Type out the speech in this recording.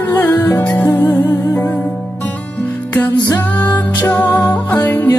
Là thơ cảm giác cho anh.